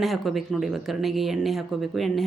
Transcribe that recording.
ಹಾಕೋಬೇಕು ನೋಡಿ. ಒಗ್ಗರಣೆಗೆ ಎಣ್ಣೆ ಹಾಕೋಬೇಕು. ಎಣ್ಣೆ.